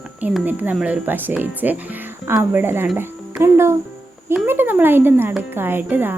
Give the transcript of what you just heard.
എന്നിട്ട് നമ്മളൊരു പശ തേച്ച് അവിടെ ദാണ്ടെ കണ്ടോ. എന്നിട്ട് നമ്മൾ അതിന്റെ നടുക്കായിട്ട്.